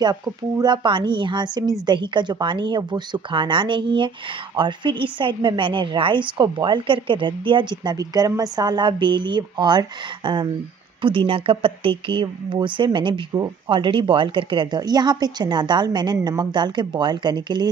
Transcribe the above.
आपको पूरा पानी यहाँ से मीन्स दही का जो पानी है वो सुखाना नहीं है। और फिर इस साइड में मैंने राइस को बॉईल करके रख दिया, जितना भी गरम मसाला, बे लीफ और पुदीना का पत्ते के वो से मैंने भिगो ऑलरेडी बॉईल करके रख दिया। यहाँ पे चना दाल मैंने नमक डाल के बॉईल करने के लिए।